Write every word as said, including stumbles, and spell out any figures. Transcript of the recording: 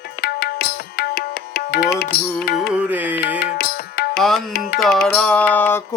বধুরে Antara.